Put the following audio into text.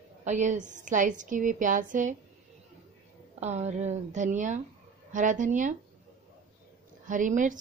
और ये स्लाइस की हुई प्याज है, और धनिया, हरा धनिया, हरी मिर्च।